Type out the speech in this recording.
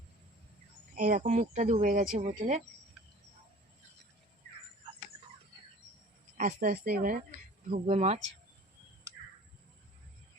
এই দেখো মুখটা ডুবে গেছে বোতলে। আস্তে আস্তে এবারে ঢুকবে মাছ।